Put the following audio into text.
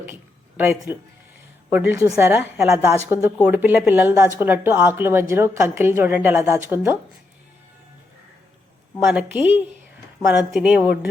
రైతులు. వడ్లు చూసారా ఎలా దాచుకుందో, కోడిపిల్ల పిల్లల్ని దాచుకున్నట్టు ఆకుల మధ్యలో కంకిలు చూడండి ఎలా దాచుకుందో. మనకి మనం తినే వడ్లు.